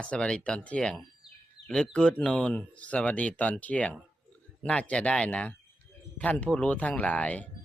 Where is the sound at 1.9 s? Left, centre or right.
Centre.